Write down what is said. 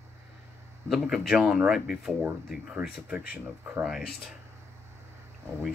The book of John, right before the crucifixion of Christ, we